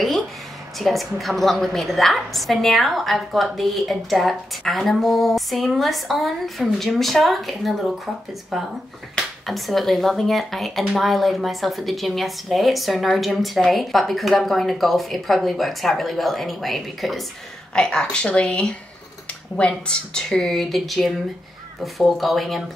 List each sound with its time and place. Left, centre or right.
0.7 s a woman's voice: centre
17.7 s a woman's voice: centre